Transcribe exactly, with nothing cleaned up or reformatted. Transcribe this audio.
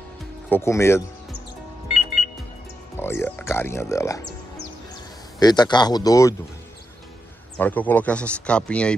Ficou com medo. Olha a carinha dela. Eita, carro doido. Na hora que eu coloquei essas capinhas aí.